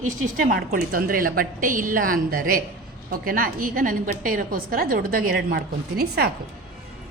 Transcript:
ಇಷ್ಟಿಷ್ಟೇ ಮಾಡ್ಕೊಳ್ಳಿ, ತೊಂದರೆ ಇಲ್ಲ. ಬಟ್ಟೆ ಇಲ್ಲ ಅಂದರೆ ಓಕೆನಾ. ಈಗ ನನಗೆ ಬಟ್ಟೆ ಇರೋಕ್ಕೋಸ್ಕರ ದೊಡ್ಡದಾಗಿ ಎರಡು ಮಾಡ್ಕೊತೀನಿ, ಸಾಕು.